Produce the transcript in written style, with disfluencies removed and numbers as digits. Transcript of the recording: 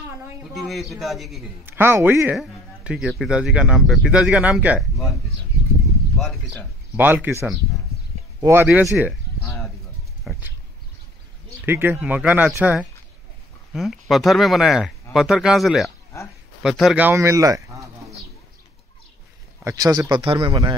कुटी मेरे पिताजी की है। हाँ वही है, ठीक है। पिताजी का नाम पे। पिताजी का नाम क्या है? बाल किशन। बाल किशन। बाल किशन। हाँ। वो आदिवासी है? हाँ आदिवासी। अच्छा ठीक है। मकान अच्छा है। पत्थर में बनाया है। हाँ। पत्थर कहाँ से लिया? हाँ? पत्थर गांव में मिल रहा है? हाँ, गाँव में। अच्छा से पत्थर में बनाया।